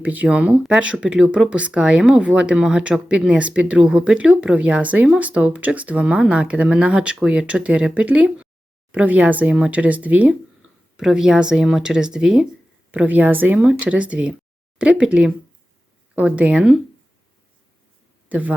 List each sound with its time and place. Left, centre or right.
0.0 s speech: centre
18.3 s speech: centre